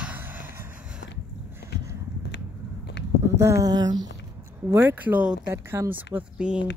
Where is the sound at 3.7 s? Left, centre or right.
Right.